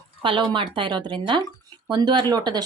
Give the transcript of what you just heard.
ಪಲಾವ್ ಮಾಡ್ತಾ ಇರೋದ್ರಿಂದ 1.5 ಲೋಟದಷ್ಟು.